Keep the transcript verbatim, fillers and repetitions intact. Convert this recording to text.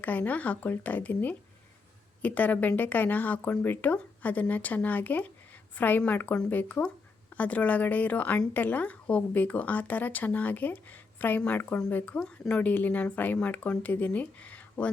ಕಾಯಿನ ಹಾಕ್ಕೊಳ್ತಾ ಇದ್ದೀನಿ. ಈ ಥರ ಬೆಂಡೆಕಾಯಿನ ಹಾಕ್ಕೊಂಡ್ಬಿಟ್ಟು ಅದನ್ನು ಚೆನ್ನಾಗಿ ಫ್ರೈ ಮಾಡ್ಕೊಳ್ಬೇಕು. ಅದರೊಳಗಡೆ ಇರೋ ಅಂಟೆಲ್ಲ ಹೋಗಬೇಕು, ಆ ಥರ ಚೆನ್ನಾಗಿ ಫ್ರೈ ಮಾಡ್ಕೊಳ್ಬೇಕು. ನೋಡಿ, ಇಲ್ಲಿ ನಾನು ಫ್ರೈ ಮಾಡ್ಕೊತಿದ್ದೀನಿ.